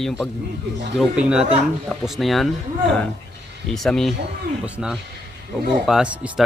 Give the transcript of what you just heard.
Yung pag-grouping natin, tapos na yan. Yan. Kisame, tapos na. O bukas, start.